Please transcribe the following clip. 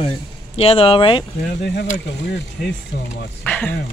Yeah, they're all right. Yeah, they have like a weird taste to them. Like.